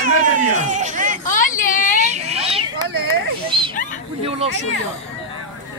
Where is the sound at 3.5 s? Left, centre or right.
Centre.